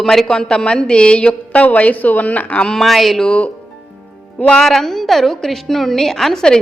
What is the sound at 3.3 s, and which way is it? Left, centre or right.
Speech, left.